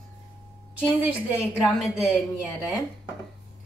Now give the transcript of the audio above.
50 de grame de miere.